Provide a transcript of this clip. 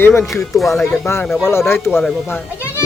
นี่มันคือตัวอะไรกันบ้างนะว่าเราได้ตัวอะไรมาบ้าง